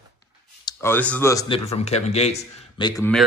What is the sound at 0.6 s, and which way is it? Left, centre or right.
Speech, centre.